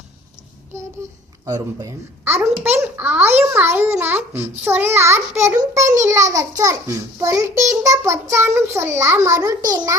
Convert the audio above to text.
அரும்பயன். அரும்பெண் ஆயும் அறிவினார் சொல்லார் பெரும்பெண் இல்லாத சொல். பொருள் தீர்ந்த பொச்சானும் சொல்லார் மருள் தீர்ந்த.